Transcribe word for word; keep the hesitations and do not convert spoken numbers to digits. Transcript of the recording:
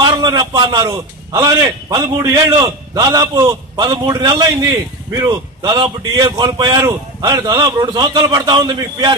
వారంలోనే అప్ప అన్నారు. అలానే పదమూడు ఏళ్ళు దాదాపు పదమూడు నెలలైంది మీరు దాదాపు డిఏ కోల్పోయారు. అలానే దాదాపు రెండు సంవత్సరాలు పడతా ఉంది మీకు పిఆర్.